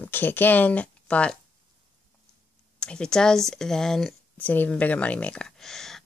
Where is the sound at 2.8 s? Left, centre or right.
Centre.